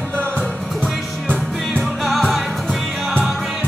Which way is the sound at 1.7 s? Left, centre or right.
Centre.